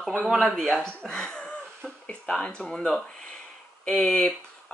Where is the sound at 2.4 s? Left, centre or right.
Centre.